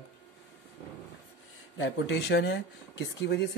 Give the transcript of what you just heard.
Reputation है, किसकी वजह से?